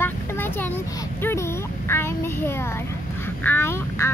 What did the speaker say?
Back to my channel. Today I'm here. I